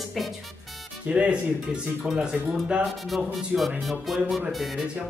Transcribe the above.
Pecho. Quiere decir que si con la segunda no funciona y no podemos retener ese